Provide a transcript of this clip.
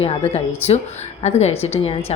അത് കഴിച്ചു. അത് കഴിച്ചിട്ട് ഞാൻ.